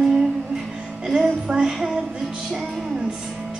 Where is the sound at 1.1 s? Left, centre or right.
Centre.